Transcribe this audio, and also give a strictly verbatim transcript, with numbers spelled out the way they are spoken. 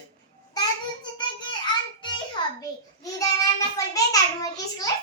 দাদু দিদাকে আনতেই হবে। দিদা রান্না করবে, দাদুমাকে স্কুলে।